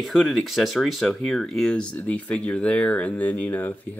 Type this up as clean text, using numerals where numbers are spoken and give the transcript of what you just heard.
Hooded accessory, so here is the figure there, and then, you know, if you